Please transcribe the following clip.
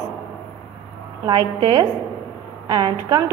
Like this, and come